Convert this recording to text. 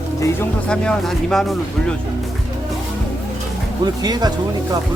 이제 이 정도 사면 한 2만 원을 돌려줘요. 오늘 기회가 좋으니까.